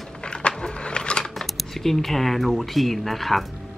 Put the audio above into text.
Skincare routine นะครับ